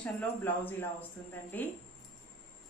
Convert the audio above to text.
లో బ్లౌజ్ ఇలా వస్తుందండి.